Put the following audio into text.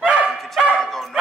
Right, and continue to go north.